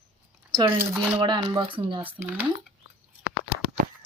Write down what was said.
చూడండి, దీన్ని కూడా అన్బాక్సింగ్ చేస్తున్నాను.